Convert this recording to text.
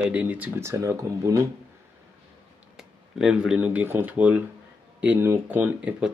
Dènye ti gout sa nan kò m pou nou. Men m vle nou gen kontwòl e nou konn enpòtans.